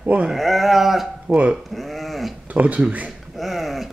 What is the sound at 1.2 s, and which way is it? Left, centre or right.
Speech, right.